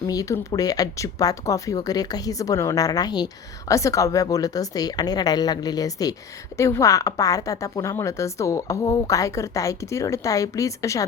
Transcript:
मी इथून पुढे अजिबात कॉफी वगैरे काहीच बनवणार नाही, असं काव्या बोलत असते आणि रडायला लागलेली असते. तेव्हा पार्थ आता पुन्हा म्हणत असतो, अहो काय करताय, किती रडताय, प्लीज शांत.